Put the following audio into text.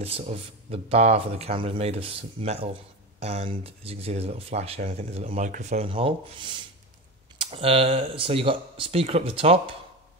The sort of the bar for the camera is made of metal, and as you can see there's a little flash here, and I think there's a little microphone hole. So you've got speaker up the top.